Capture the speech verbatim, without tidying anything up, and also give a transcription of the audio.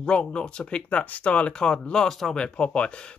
Wrong not to pick that style of card. Last time we had Popeye.